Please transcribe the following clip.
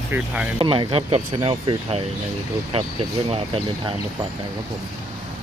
ฟิลไทยใหม่ครับกับ Channel ฟิลไทยใน YouTube ครับ เก็บเรื่องราวการเดินทางมาฝากกันครับผม